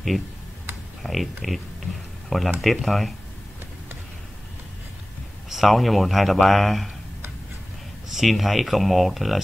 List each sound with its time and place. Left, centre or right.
1.0 s speech: centre
5.5 s speech: centre
8.1 s speech: centre